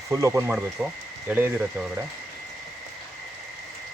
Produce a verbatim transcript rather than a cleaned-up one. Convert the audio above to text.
Full open ಮಾಡಬೇಕು, ಎಳೆಯದಿರುತ್ತೆ ಒಳಗಡೆ.